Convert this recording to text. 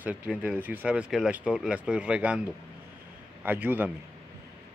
El cliente, decir, sabes que la estoy regando, ayúdame.